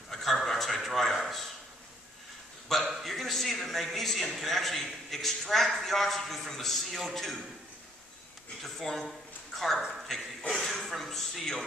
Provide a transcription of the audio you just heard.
Carbon dioxide dry ice. But you're going to see that magnesium can actually extract the oxygen from the CO2 to form carbon. Take the O2 from CO.